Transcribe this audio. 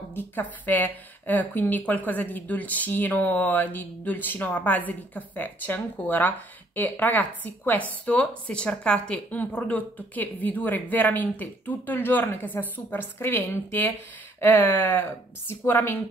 Di caffè, quindi qualcosa di dolcino a base di caffè c'è ancora. E ragazzi, questo, se cercate un prodotto che vi duri veramente tutto il giorno e che sia super scrivente, sicuramente.